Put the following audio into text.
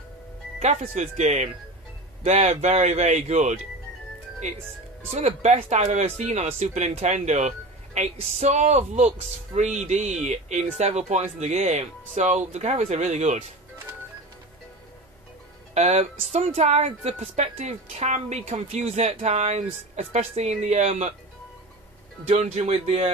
Graphics for this game, they're very, very good. It's some of the best I've ever seen on a Super Nintendo. It sort of looks 3D in several points in the game, so the graphics are really good. Sometimes the perspective can be confusing at times, especially in the dungeon with the